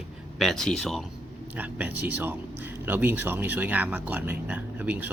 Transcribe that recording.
842นะ842 เราวิ่ง 2 นี่สวยงามมาก่อนเลยนะถ้าวิ่ง